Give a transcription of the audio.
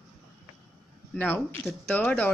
Now the third